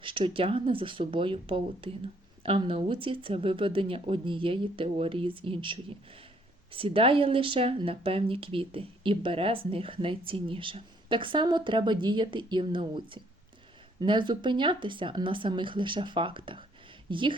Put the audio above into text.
Що тягне за собою павутину. А в науці це виведення однієї теорії з іншої. Сідає лише на певні квіти і бере з них найцінніше. Так само треба діяти і в науці. Не зупинятися на самих лише фактах, їх.